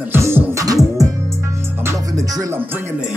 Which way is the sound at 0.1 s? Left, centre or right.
Right.